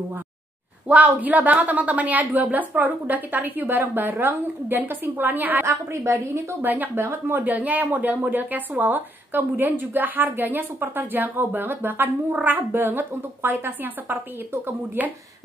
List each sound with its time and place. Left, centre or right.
0.8 s a woman's voice: right